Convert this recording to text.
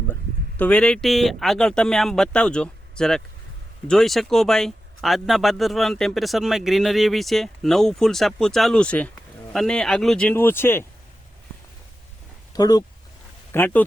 તો વેરાયટી આગળ તમે આમ બતાવજો જરાક. જોઈ શકો ભાઈ, આજના ભાદરવાના ટેમ્પરેચરમાં ગ્રીનરી એવી છે, નવું ફૂલ સાપવું ચાલુ છે અને આગલું ઝીંડવું છે થોડુંક ઘાટું.